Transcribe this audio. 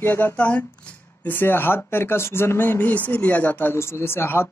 किया जाता है। जैसे हाथ पैर का सूजन में भी इसे लिया जाता है दोस्तों। जैसे हाथ